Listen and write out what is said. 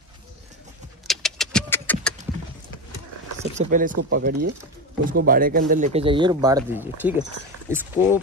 सबसे पहले इसको पकड़िए, उसको बाड़े के अंदर लेके जाइए और बाड़ दीजिए, ठीक है। इसको।